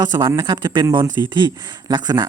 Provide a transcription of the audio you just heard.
สวรรค์นะครับจะเป็นบอนสีที่ลักษณะ